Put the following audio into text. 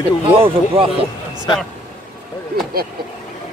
Power of a brothel. Sorry.